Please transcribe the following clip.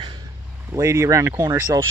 Lady around the corner sells